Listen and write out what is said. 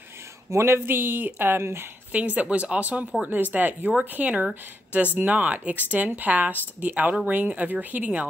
One of the things that was also important is that your canner does not extend past the outer ring of your heating element.